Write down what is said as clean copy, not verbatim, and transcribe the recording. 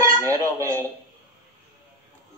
Zero.